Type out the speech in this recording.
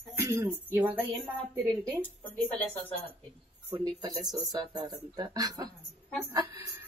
ಇವಾಗ ಏನ್ ಮಾಡತ್ತೀರಿ ಆಂಟಿ? ಪುಂಡಿ ಪಲ್ಯ ಸೋಸ ಹಾಕ್ತೀನಿ. ಪುಂಡಿ ಪಲ್ಯ ಸೋಸಾತಾರಂತ.